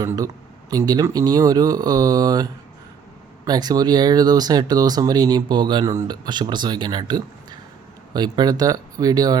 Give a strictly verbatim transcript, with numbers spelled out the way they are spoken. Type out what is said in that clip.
ഉണ്ട്. എങ്കിലും ഇനിയും ഒരു മാക്സിമം ഒരു ഏഴ് ദിവസം എട്ട് ദിവസം വരെ ഇനിയും പോകാനുണ്ട് പശു പ്രസവിക്കാനായിട്ട്. അപ്പോൾ ഇപ്പോഴത്തെ വീഡിയോ.